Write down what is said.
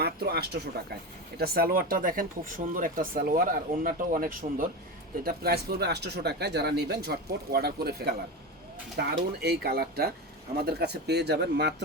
মাত্র 800 টাকায়। এটা সালোয়ারটা দেখেন, খুব সুন্দর একটা সালোয়ার, আর ওড়নাটাও অনেক সুন্দর। তো এটা প্রাইস পড়বে 800 টাকায়। যারা নেবেন ঝটপট অর্ডার করে ফেলার। কালার দারুণ, এই কালারটা আমাদের কাছে পেয়ে যাবেন মাত্র।